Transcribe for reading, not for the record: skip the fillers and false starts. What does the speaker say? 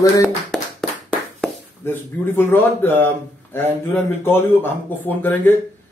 Winning this beautiful rod, and Duran will call you. हमको phone करेंगे।